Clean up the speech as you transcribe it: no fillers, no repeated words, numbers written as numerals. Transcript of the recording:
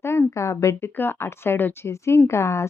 ఇంకా బెడ్కి అటు సైడ్ వచ్చేసి ఇంకా.